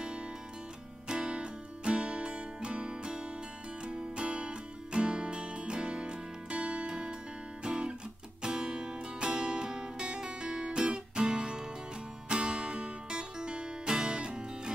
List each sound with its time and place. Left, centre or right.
1.0 s music: right
7.6 s guitar: right
8.4 s music: right